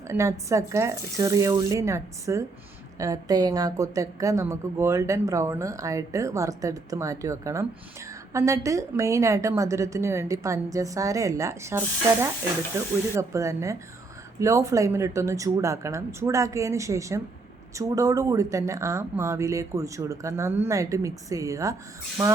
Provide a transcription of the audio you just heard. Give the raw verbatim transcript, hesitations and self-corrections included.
നട്ട്സൊക്കെ, ചെറിയ ഉള്ളി, നട്ട്സ്, തേങ്ങാക്കൊത്തൊക്കെ നമുക്ക് ഗോൾഡൻ ബ്രൗൺ ആയിട്ട് വറുത്തെടുത്ത് മാറ്റി വെക്കണം. എന്നിട്ട് മെയിനായിട്ട് മധുരത്തിന് വേണ്ടി പഞ്ചസാരയല്ല, ശർക്കര എടുത്ത് ഒരു കപ്പ് തന്നെ ലോ ഫ്ലെയിമിലിട്ടൊന്ന് ചൂടാക്കണം. ചൂടാക്കിയതിന് ശേഷം ചൂടോടുകൂടി തന്നെ ആ മാവിലേക്ക് ഒഴിച്ചു കൊടുക്കുക. നന്നായിട്ട് മിക്സ് ചെയ്യുക.